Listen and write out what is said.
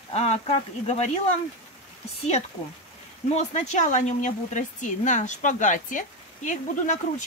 как и говорила, сетку. Но сначала они у меня будут расти на шпагате. Я их буду накручивать.